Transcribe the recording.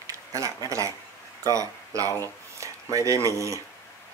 นั่นแหละไม่เป็นไร ก็เรา ไม่ได้มี